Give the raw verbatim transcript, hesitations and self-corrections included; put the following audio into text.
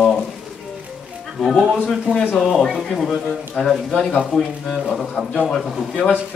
로봇을 통해서 어떻게 보면은 가장 인간이 갖고 있는 어떤 감정을 더 극대화시켜.